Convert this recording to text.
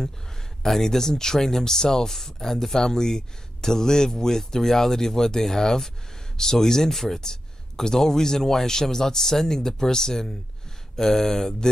And he doesn't train himself and the family to live with the reality of what they have, so he's in for it. Because the whole reason why Hashem is not sending the person